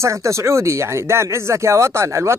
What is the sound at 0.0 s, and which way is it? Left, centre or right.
Speech, right.